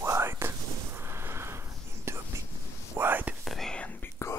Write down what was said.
White into a big white thing because.